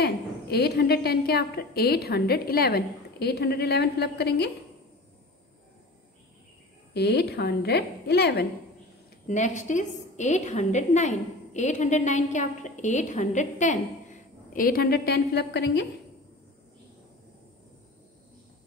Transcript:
810 के after 811, 811 fill up करेंगे, 811। Next is 809, 809 के after 810, 810 fill up करेंगे।